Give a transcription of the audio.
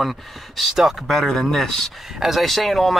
Stuck better than this. As I say in all my